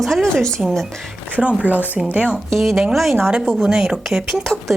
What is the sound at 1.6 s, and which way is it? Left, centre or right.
Speech, right.